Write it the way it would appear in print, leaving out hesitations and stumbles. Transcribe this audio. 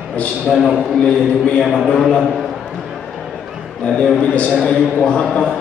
Mashindano kule ya Jumuiya ya Madola, na leo bila shaka yuko hapa.